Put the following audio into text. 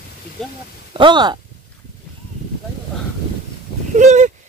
Oo nga.